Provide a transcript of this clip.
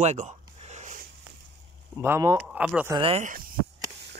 Huecos. Vamos a proceder.